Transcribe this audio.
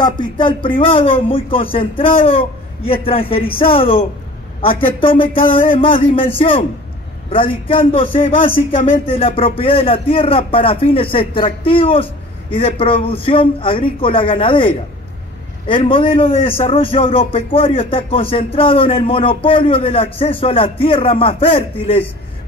Capital privado muy concentrado y extranjerizado a que tome cada vez más dimensión, radicándose básicamente en la propiedad de la tierra para fines extractivos y de producción agrícola ganadera. El modelo de desarrollo agropecuario está concentrado en el monopolio del acceso a las tierras más fértiles.